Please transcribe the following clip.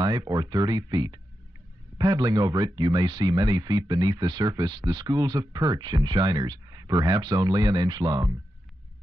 Or 30 feet. Paddling over it, you may see many feet beneath the surface the schools of perch and shiners, perhaps only an inch long.